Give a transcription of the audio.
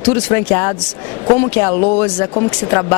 Futuros franqueados, como que é a lousa, como que se trabalha.